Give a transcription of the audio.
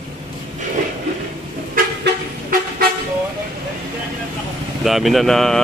Dami na.